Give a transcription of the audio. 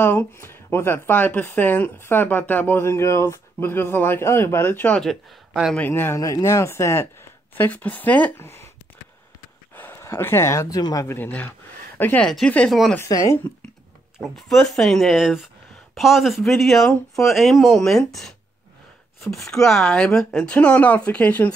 It was at 5%. Sorry about that, boys and girls. Boys and girls are like, oh, you better charge it. I am right now. Right now it's at 6%. Okay, I'll do my video now. Okay, two things I want to say. First thing is, pause this video for a moment, subscribe, and turn on notifications.